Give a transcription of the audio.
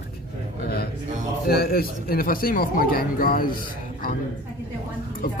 And if I seem off my game, guys, I've